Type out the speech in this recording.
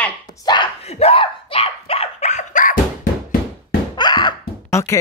Stop! No! Okay.